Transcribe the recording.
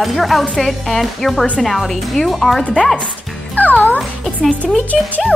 Your outfit and your personality. You are the best. Oh, it's nice to meet you too.